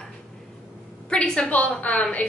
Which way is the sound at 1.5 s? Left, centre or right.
Left.